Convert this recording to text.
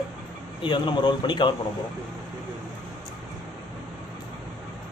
இதை வந்து நம்ம ரோல் பண்ணி கவர் பண்ண போகிறோம்.